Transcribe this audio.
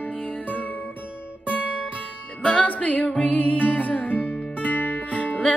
You. There must be a reason.